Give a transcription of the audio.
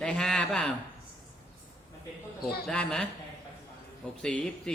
ได้5เปล่า6ได้ไหม6 4 24